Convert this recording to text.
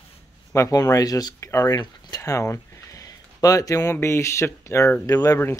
My foam risers are in town, but they won't be shipped or delivered.